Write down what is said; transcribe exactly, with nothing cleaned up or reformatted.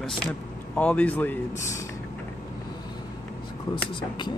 I'm gonna snip all these leads as close as I can.